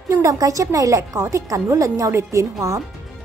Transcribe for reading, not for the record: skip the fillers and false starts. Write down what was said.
Nhưng đám cá chép này lại có thể cắn nuốt lẫn nhau để tiến hóa.